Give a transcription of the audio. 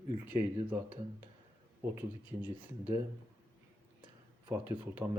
Ülkeydi zaten. 32.sinde Fatih Sultan.